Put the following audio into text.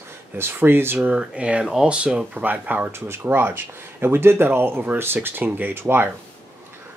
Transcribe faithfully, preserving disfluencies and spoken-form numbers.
his freezer, and also provide power to his garage. And we did that all over a sixteen gauge wire.